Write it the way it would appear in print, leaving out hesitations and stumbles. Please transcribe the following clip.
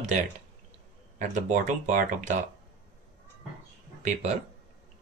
That at the bottom part of the paper.